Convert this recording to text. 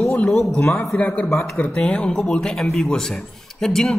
जो लोग घुमा फिरा कर बात करते हैं उनको बोलते हैं एम्बिगुअस है, या जिन